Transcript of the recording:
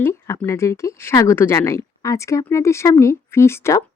আপনাদেরকে স্বাগত জানাই। আজকে আপনাদের সামনে ফিশ চপ।